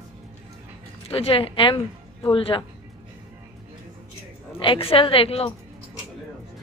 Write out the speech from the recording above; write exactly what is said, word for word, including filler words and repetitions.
तुझे एम भूल जा, एक्सेल देख लो।